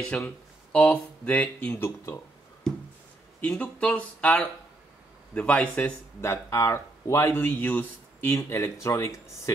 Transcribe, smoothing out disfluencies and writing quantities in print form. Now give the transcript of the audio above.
Of the inductor. Inductors are devices that are widely used in electronic circuits.